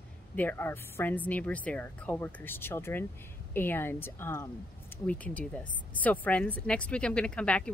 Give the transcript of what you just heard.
There are friends, neighbors, there are coworkers, children, and we can do this. So friends, next week I'm going to come back.